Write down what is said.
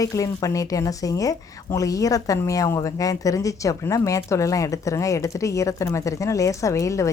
Clean பண்ணிவிட்டு என்ன செய்யுங்க, உங்களுக்கு ஈரத்தன்மையாக உங்கள் வெங்காயம் தெரிஞ்சிச்சு அப்படின்னா மேத்தோலெல்லாம் எடுத்துருங்க. எடுத்துகிட்டு ஈரத்தன்மை தெரிஞ்சுன்னா லேசாக வெயிலில்.